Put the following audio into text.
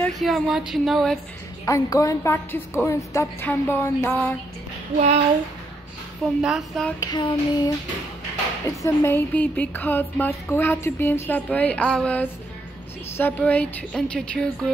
Here I want to know if I'm going back to school in September or not. Well, from Nassau County, it's a maybe because my school had to be in separate hours, separate into two groups.